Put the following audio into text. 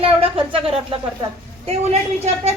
एवढा खर्च घरातला करतात. ते उलट विचारतात.